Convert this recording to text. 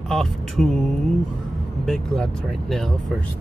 Off to Big Lots right now for